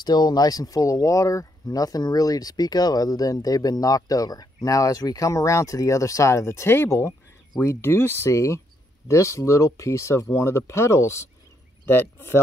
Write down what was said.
Still nice and full of water. Nothing really to speak of other than they've been knocked over. Now, as we come around to the other side of the table, we do see this little piece of one of the petals that fell.